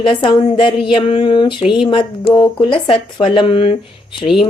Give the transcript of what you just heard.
ಸೌಂದರ್ಯಂ ಶ್ರೀಮದ್ಗೋಕುಲ ಸತ್ಫಲಂ. Shri.